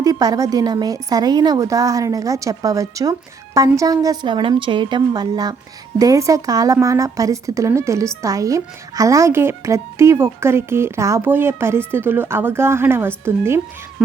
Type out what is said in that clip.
పర్వదినమే సరైన ఉదాహరణగా చెప్పవచ్చు. పంచాంగ శ్రవణం చేయటం వల్ల దేశ కాలమాన పరిస్థితులను తెలుస్తాయి. అలాగే ప్రతి ఒక్కరికి రాబోయే పరిస్థితులు అవగాహన వస్తుంది.